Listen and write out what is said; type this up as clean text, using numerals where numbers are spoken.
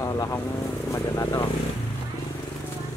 ល្ហុងមួយចំណាត់។